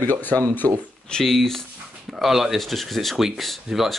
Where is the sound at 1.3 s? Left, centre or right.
Centre.